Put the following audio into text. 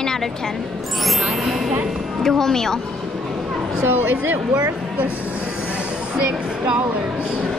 9 out of 10. 9 out of 10? The whole meal. So is it worth the $6?